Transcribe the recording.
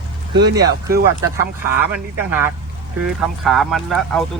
คือเนี่ยคือว่าจะทำขามันนี่ต่างหากคือทำขามันแล้วเอาตัว